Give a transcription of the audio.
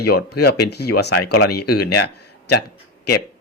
โยชน์เพื่อเป็นที่อยู่อาศัยกรณีอื่นเนี่ยจัดเก็บ